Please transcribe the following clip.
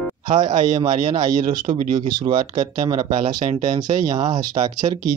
Hi, I am Aryan. आइए दोस्तों video की शुरुआत करते हैं। मेरा पहला सेंटेंस है, यहाँ हस्ताक्षर।